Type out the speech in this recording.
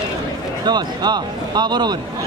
शाबास. हां हां, बरोबर.